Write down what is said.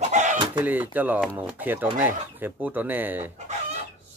Thế thì cho là một kia trâu này, kia bút trâu này.